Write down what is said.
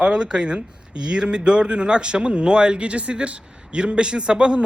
Aralık ayının 24'ünün akşamı Noel gecesidir. 25'in sabahı.